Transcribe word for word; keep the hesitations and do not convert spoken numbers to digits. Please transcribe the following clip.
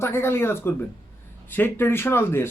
তাকে গালিগালাজ করবেন? সেই ট্রেডিশনাল দেশ।